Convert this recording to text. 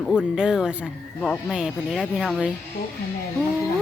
อุ่นเด้อว่าซั่นบอกแม่เพิ่นนี่ได้พี่น้องเอ้ย โอ้